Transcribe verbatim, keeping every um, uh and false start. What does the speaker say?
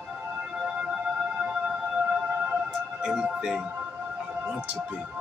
Anything I want to be.